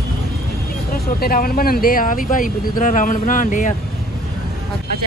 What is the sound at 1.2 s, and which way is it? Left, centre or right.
Speech, left.